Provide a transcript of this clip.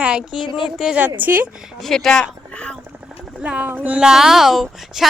হ্যাঁ, কি নিতে যাচ্ছি সেটা লাউ।